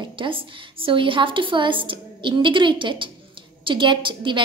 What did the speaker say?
Vectors. So you have to first integrate it to get the